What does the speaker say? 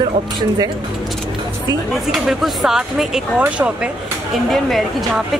Options है। सी, इसी के बिल्कुल साथ में एक और शॉप है इंडियन वेयर की, जहाँ पे।